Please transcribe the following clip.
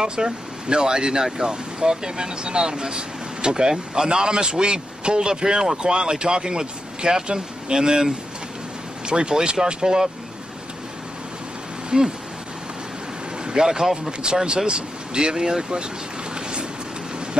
Sir? No, I did not call. Call came in as anonymous. Okay. Anonymous, we pulled up here and we're quietly talking with Captain, and then three police cars pull up. We got a call from a concerned citizen. Do you have any other questions?